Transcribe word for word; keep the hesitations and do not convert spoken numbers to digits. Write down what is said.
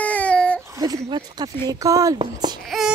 قالت لك بغات تبقى في l'école بنتي.